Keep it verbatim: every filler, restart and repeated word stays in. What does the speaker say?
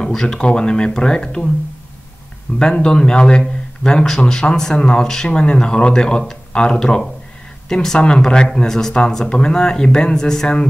Użytkownikami projektu będą miały większą szansę na otrzymanie nagrody od airdrop. Tym samym projekt nie zostanie zapomniany i będzie się.